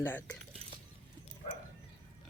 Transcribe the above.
Vlog.